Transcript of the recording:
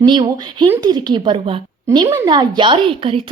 ನೀವು ಹಿಂತಿರುಗಿ ಬರುವಾಗ ನಿಮ್ಮನ್ನ ಯಾರೇ ಕರೆತು.